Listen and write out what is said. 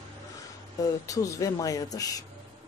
Tuz ve mayadır.